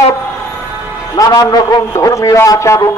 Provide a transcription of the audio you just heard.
নানান রকম ধর্মীয় আচার।